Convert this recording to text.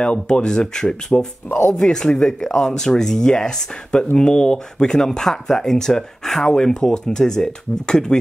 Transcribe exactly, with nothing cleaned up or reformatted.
Bodies of troops? Well, obviously the answer is yes, but more we can unpack that into how important is it? Could we